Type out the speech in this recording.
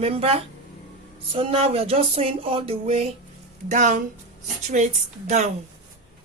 Remember? So now we are just sewing all the way down, straight down.